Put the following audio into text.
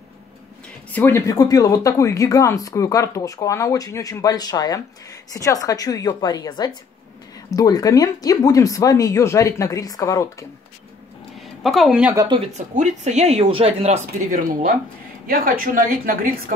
Сегодня прикупила вот такую гигантскую картошку. Она очень-очень большая. Сейчас хочу ее порезать дольками и будем с вами ее жарить на гриль-сковородке. Пока у меня готовится курица, я ее уже один раз перевернула. Я хочу налить на гриль.